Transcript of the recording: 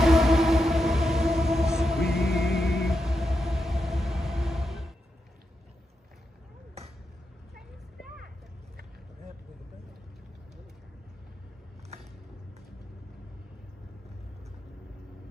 Sweet.